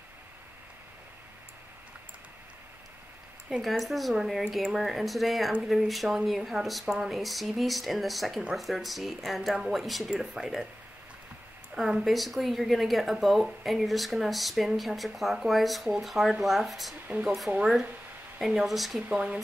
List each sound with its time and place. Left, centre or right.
3.4 s a woman's voice: centre
11.7 s a woman's voice: centre
17.5 s a woman's voice: centre
19.1 s speech: centre